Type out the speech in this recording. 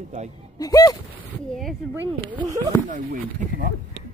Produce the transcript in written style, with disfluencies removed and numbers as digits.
Did they? Yeah, it's windy. There ain't no wind. Pick them up.